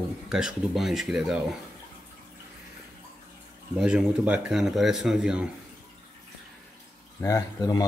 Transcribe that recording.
O casco do Banjo, que legal. O Banjo é muito bacana, parece um avião, né? Dando uma